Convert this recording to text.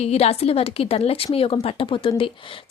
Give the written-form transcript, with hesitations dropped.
ఈ రాశుల వారికి ధనలక్ష్మి యోగం పట్టబోతుంది.